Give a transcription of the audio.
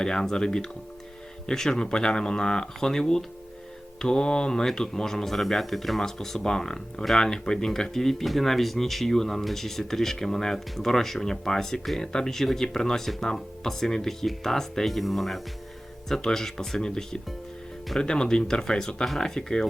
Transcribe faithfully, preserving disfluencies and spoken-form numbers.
Варіант заробітку. Якщо ж ми поглянемо на Honeywood, то ми тут можемо заробляти трьома способами. В реальних поєдинках P V P, де навіть з нічию нам начислять трішки монет, вирощування пасіки та бджіл, які приносять нам пасивний дохід, та стейкінг монет. Це той же ж пасивний дохід. Перейдемо до інтерфейсу та графіки.